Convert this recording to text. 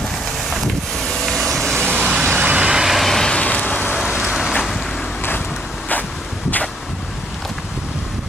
(no speech)